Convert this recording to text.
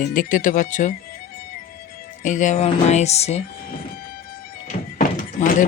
দেখতে তো পাচ্ছ। এই যে আমার মা এসছে, মাদের।